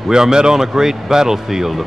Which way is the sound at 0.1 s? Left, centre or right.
Centre.